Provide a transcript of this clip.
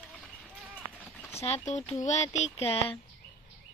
1, 2, 3.